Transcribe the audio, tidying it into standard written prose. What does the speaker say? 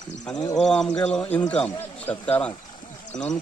आनी हो आमगेलो इनकम शेतकारांक. म्हणून.